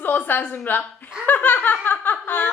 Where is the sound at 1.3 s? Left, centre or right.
Left.